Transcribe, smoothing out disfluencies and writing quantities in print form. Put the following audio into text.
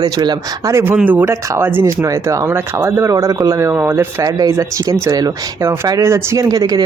চলে এলাম। আরে বন্ধু, ওটা খাওয়ার জিনিস নয়। তো আমরা খাবার দাবার অর্ডার করলাম এবং আমাদের ফ্রায়েড রাইস আর চিকেন চলে এলো এবং ফ্রায়েড রাইস আর চিকেন খেতে খেতে।